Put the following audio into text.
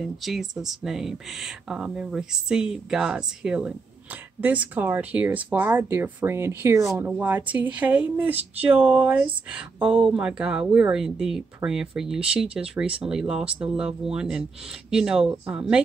In Jesus' name, and receive God's healing. This card here is for our dear friend here on the YT. Hey, Miss Joyce. Oh my God, we are indeed praying for you. She just recently lost a loved one, and you know, make